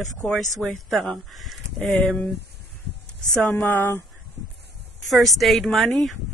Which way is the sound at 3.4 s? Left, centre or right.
Left.